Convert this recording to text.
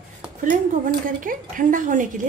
Flame को बंद करके ठंडा होने के लिए।